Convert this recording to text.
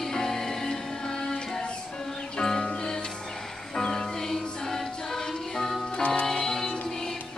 I ask forgiveness for the things I've done. You blame me.